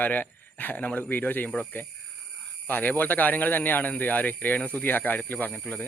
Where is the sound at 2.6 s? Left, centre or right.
Left.